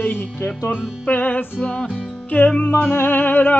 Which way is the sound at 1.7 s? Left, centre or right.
Left.